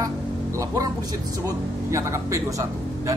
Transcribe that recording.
Laporan polisi tersebut dinyatakan P21 dan